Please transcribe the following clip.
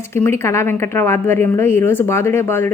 కిమిడి కళా వెంకట్రావు ఆధ్వర్యంలో ఈరోజు బాదుడే బాదుడు.